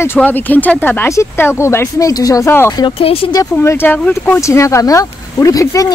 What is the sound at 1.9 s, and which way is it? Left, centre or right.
Speech, left.